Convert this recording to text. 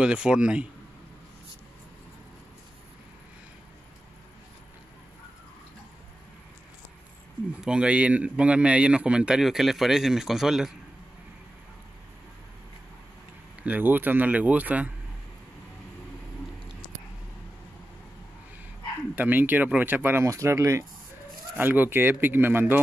De Fortnite. Pónganme ahí en los comentarios qué les parecen mis consolas. ¿Les gusta o no les gusta? También quiero aprovechar para mostrarle algo que Epic me mandó.